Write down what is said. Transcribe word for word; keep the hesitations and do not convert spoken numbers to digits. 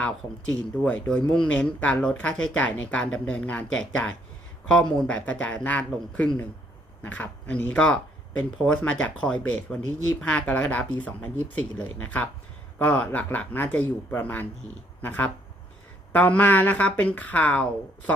ของจีนด้วย โดยมุ่งเน้นการลดค่าใช้จ่ายในการดำเนินงานแจกจ่ายข้อมูลแบบกระจายอำนาจลงครึ่งหนึ่งนะครับ อันนี้ก็เป็นโพสต์มาจาก Coinbase วันที่ ยี่สิบห้า กรกฎาคมปี สองพันยี่สิบสี่ เลยนะครับ ก็หลักๆน่าจะอยู่ประมาณนี้นะครับ ต่อมานะครับเป็นข่าว